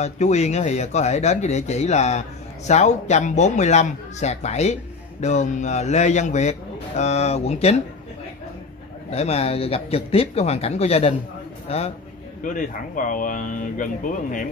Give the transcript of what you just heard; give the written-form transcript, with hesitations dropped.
Chú Yên thì có thể đến cái địa chỉ là 645/7 đường Lê Văn Việt, quận 9 để mà gặp trực tiếp cái hoàn cảnh của gia đình đó. Cứ đi thẳng vào gần cuối con hẻm.